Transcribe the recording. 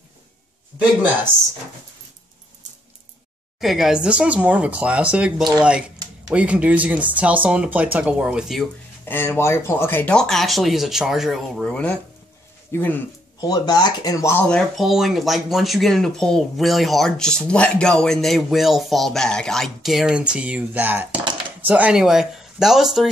Big mess. Okay, guys, this one's more of a classic, but, like, what you can do is you can tell someone to play tug of war with you, and while you're pulling, okay, don't actually use a charger, it will ruin it. You can pull it back, and while they're pulling, like, once you get into pull really hard, just let go, and they will fall back. I guarantee you that. So anyway, that was 3.